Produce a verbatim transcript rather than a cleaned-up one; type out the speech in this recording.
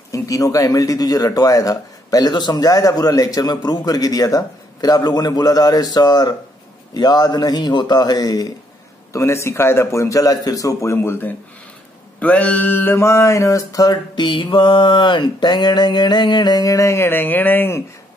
इन तीनों का एमएलटी तुझे रटवाया था, पहले तो समझाया था, पूरा लेक्चर में प्रूव करके दिया था, फिर आप लोगों ने बोला था अरे सर याद नहीं होता है, तो मैंने सिखाया था पोएम। चल आज फिर से वो पोएम बोलते हैं। Twelve minus thirty one, tang.